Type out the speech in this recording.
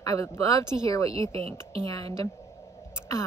I would love to hear what you think, and